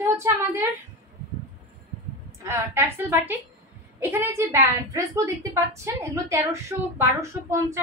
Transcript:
হচ্ছে আমাদের tassel batik. এখানে যে ড্রেসগুলো দেখতে পাচ্ছেন এগুলো 1300, 1250।